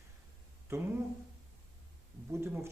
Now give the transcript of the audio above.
Тому будемо.